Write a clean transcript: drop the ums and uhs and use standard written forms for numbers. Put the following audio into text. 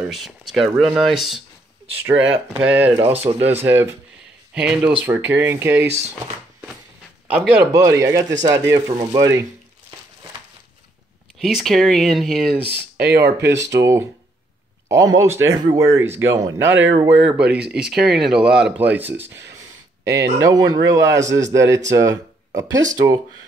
It's got a real nice strap pad. It also does have handles for a carrying case. I've got a buddy. I got this idea from a buddy. He's carrying his AR pistol almost everywhere he's going. Not everywhere, but he's carrying it a lot of places. And no one realizes that it's a pistol.